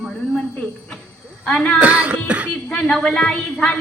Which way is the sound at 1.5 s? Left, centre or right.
Centre.